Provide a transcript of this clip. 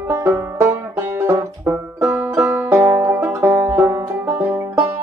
(no speech)